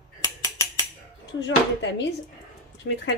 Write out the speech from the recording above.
Toujours je tamise. Je mettrai.